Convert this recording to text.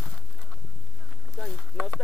Стань.